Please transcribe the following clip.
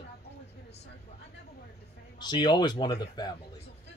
She always wanted the family.